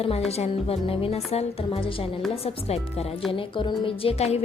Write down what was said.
माझ्या चॅनलवर नवीन असाल तर माझ्या चॅनलला सबस्क्राईब करा, जेणेकरून मी जे काही